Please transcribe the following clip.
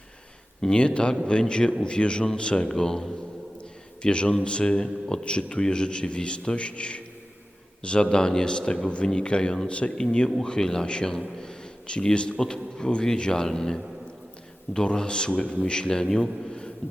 Nie tak będzie u wierzącego. Wierzący odczytuje rzeczywistość, zadanie z tego wynikające i nie uchyla się, czyli jest odpowiedzialny, dorosły w myśleniu.